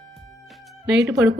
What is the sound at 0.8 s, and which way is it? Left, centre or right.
Speech, right.